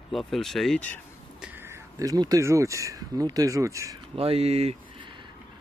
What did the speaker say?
La fel și aici. Deci nu te joci, nu te joci. Ai.